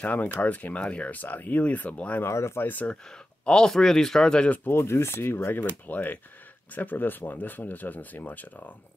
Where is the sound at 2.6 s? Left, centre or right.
Left.